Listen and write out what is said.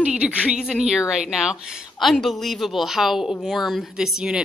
Degrees in here right now. Unbelievable how warm this unit